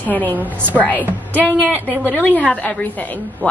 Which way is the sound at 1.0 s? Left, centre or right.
Right.